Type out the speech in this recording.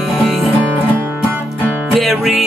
Yeah,